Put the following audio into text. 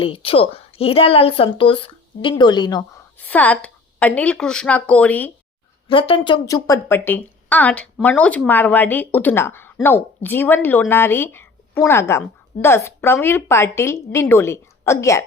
6 હીરાલાલ સંતોષ, ડિંડોલીનો. 7 અનિલ કૃષ્ણા કોરી, રતનચોક, ઝુંપડપટ્ટી. 8 મનોજ મારવાડી, ઉધના. 9 જીવન લોનારી, પૂણાગામ. 10 પ્રવીણ પાટીલ, ડિંડોલી. 11.